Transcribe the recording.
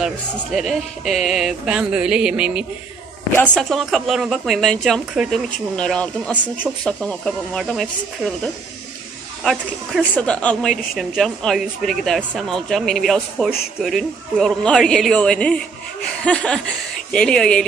Sizlere. Ben böyle yemeğimi... Ya saklama kaplarıma bakmayın. Ben cam kırdığım için bunları aldım. Aslında çok saklama kabım vardı ama hepsi kırıldı. Artık kırılsa da almayı düşünüyorum cam. A101'e gidersem alacağım. Beni biraz hoş görün. Bu yorumlar geliyor beni. Geliyor geliyor.